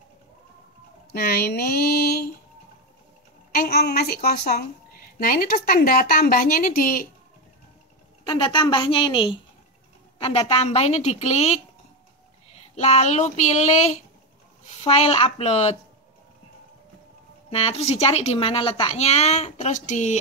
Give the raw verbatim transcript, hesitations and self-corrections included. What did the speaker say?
Nah, ini engong masih kosong. Nah, ini terus tanda tambahnya ini di tanda tambahnya ini. Tanda tambah ini diklik, lalu pilih file upload. Nah, terus dicari di mana letaknya, terus di.